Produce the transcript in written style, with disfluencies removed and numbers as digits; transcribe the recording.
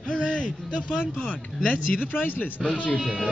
Hooray! The fun park! Let's see the price list.